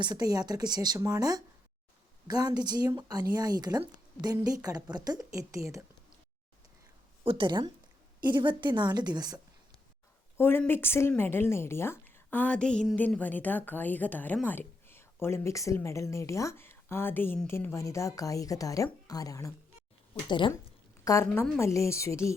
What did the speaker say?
ദിവസത്തെ യാത്രയ്ക്ക് ശേഷമാണ് ഗാന്ധിജിയും അനുയായികളും ദണ്ഡി കടപ്പുറത്ത് എത്തിയത്? ഉത്തരം 24 ദിവസം. ഒളിമ്പിക്സിൽ മെഡൽ നേടിയ ആദ്യ ഇന്ത്യൻ വനിതാ കായിക താരം ആര്? ഒളിമ്പിക്സിൽ മെഡൽ നേടിയ ആദ്യ ഇന്ത്യൻ വനിതാ കായിക താരം ആരാണ്? ഉത്തരം കർണം മല്ലേശ്വരി.